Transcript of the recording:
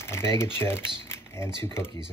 A bag of chips, and 2 cookies.